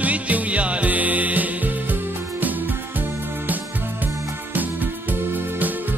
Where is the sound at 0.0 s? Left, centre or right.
Right.